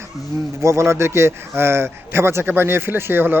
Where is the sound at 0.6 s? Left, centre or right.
Right.